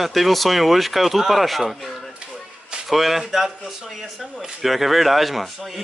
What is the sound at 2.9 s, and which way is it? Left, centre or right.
A man's voice, centre.